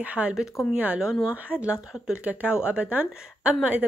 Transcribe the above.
حال بدكم يا لون واحد لا تحطوا الكاكاو أبدا، أما إذا.